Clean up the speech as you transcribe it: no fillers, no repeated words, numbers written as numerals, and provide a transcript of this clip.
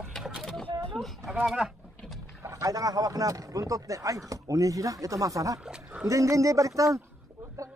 Ako na, ako na. Ay na nga, hawak na buntot na. Ay, unihi na. Ito masarap. Hindi, hindi, hindi. Balik tayo.